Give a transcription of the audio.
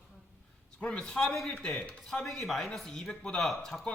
그러면 400일 때 400이 마이너스 200보다 작거나.